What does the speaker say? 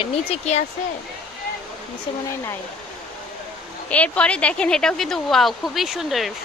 নিচে কি আছে? নিচে মনে হয় নাই। এরপরে দেখেন এটাও কিন্তু ওয়াও, খুবই সুন্দর।